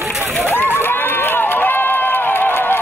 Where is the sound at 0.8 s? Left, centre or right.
Left.